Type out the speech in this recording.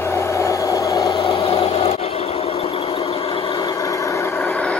(no speech)